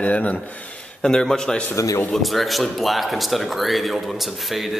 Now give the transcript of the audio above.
In, and they're much nicer than the old ones. They're actually black instead of gray. The old ones had faded.